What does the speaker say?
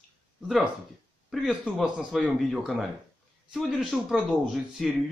Здравствуйте! Приветствую вас на своем видеоканале. Сегодня решил продолжить серию.